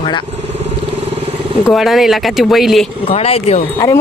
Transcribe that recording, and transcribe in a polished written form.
घोडा. घोडा नाही का, ती बैल आहे. घोडा आहे तो. अरे.